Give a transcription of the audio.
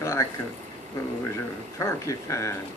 Like it was a porcupine.